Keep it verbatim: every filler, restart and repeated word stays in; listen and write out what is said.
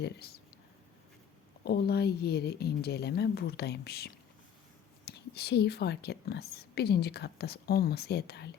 Olay yeri inceleme buradaymış. Şeyi fark etmez. Birinci katta olması yeterli.